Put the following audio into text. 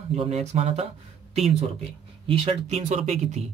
जो हमने एक्स माना था 300 रुपये। ये शर्ट 300 रुपये की थी।